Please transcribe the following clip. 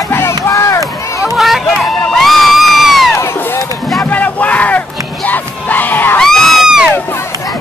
Better work! Work it! Y'all better work! Yes, ma'am!